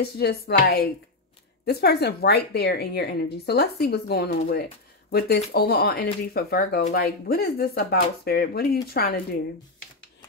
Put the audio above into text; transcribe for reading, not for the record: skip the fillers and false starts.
It's just like this person right there in your energy. So let's see what's going on with this overall energy for Virgo. Like, what is this about, Spirit? What are you trying to do?